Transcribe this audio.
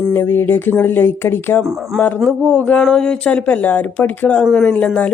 പിന്നെ വീഡിയോക്ക് നിങ്ങൾ ലൈക്ക് അടിക്കാൻ മറന്നു പോകുകയാണോ ചോദിച്ചാൽ ഇപ്പം എല്ലാവരും പഠിക്കണം അങ്ങനെയില്ല, എന്നാലും.